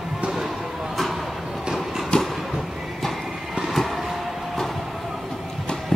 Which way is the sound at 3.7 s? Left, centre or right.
Centre.